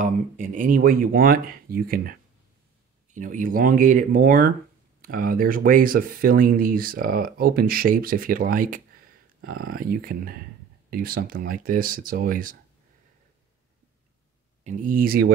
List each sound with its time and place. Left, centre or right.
0.0 s speech: right
14.6 s speech: right